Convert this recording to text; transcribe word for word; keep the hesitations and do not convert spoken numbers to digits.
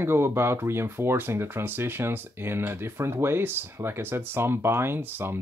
Go about reinforcing the transitions in uh, different ways. Like I said, some bind, some